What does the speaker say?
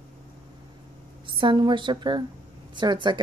Sun Worshipper. So it's like